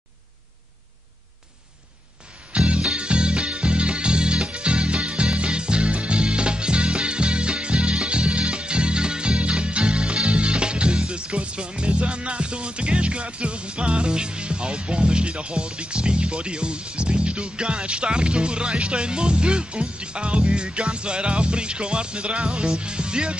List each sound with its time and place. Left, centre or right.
2.5 s music: right